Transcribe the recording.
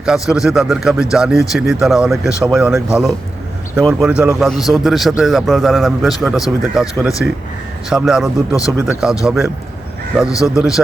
কাজ করেছি তাদেরকে আমি জানি, চিনি, তারা অনেকে সবাই অনেক ভালো। যেমন পরিচালক রাজু চৌধুরীর সাথে আপনারা জানেন আমি বেশ কয়েকটা ছবিতে কাজ করেছি, সামনে আরও দুটো ছবিতে কাজ হবে। রাজু চৌধুরী।